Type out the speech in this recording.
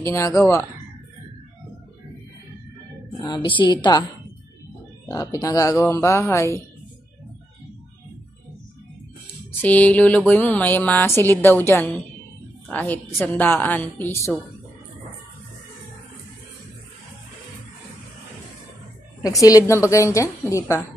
Ginagawa. Bisita. Sa pinagagawang bahay. Si Luluboy mo may masilid daw dyan. Kahit 100 piso. Nagsilid na ba kayo dyan? Hindi pa.